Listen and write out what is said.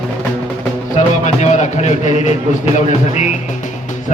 सर्व मान्यवर आखाड्यावरती आलेले आहेत कुस्ती लावण्यासाठी.